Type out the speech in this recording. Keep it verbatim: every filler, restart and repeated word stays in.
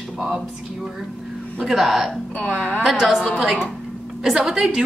Kebab skewer. Look at that. Wow. That does look like, is that what they do?